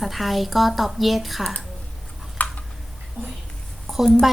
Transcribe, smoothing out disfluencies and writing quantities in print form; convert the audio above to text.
าไทยก็ตอบ yes ค่ะ ค้นใบ